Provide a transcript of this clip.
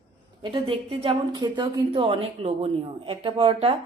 এটা দেখতে যেমন খেতেও কিন্তু অনেক লোভনীয়। একটা পরোটা।